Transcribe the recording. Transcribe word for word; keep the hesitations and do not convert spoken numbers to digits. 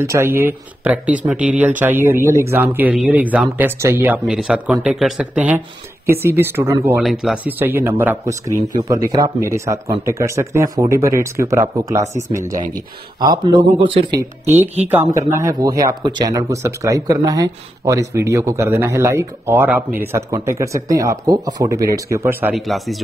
चाहिए, practice material चाहिए, real exam के real exam test चाहिए, आप मेरे साथ कांटेक्ट कर सकते हैं। किसी भी स्टूडेंट को ऑनलाइन क्लासेस चाहिए, नंबर आपको स्क्रीन के ऊपर दिख रहा है, आप मेरे साथ कांटेक्ट कर सकते हैं। अफोर्डेबल रेट्स के ऊपर आपको क्लासेस मिल जाएंगी। आप लोगों को सिर्फ एक, एक ही काम करना है, वो है आपको चैनल को सब्सक्राइब करना है और इस वीडियो को कर देना है लाइक, और आप मेरे साथ कांटेक्ट कर सकते हैं। आपको अफोर्डेबल रेट्स के ऊपर सारी क्लासेस।